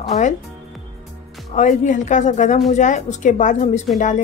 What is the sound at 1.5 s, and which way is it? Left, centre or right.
Speech, left.